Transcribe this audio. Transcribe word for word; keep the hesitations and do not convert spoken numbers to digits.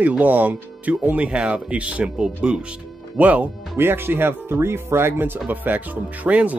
Long to only have a simple boost? Well, we actually have three fragments of effects from Translink.